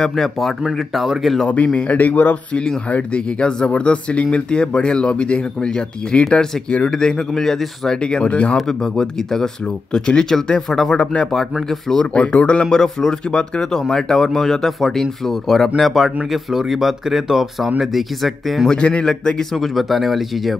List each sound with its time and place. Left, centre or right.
0.0 s speech: centre
1.5 s speech: left
2.9 s speech: left
6.9 s speech: centre
8.0 s speech: centre
8.5 s speech: centre
12.0 s speech: left; by 18.7 s centre
18.7 s speech: centre
19.5 s speech: centre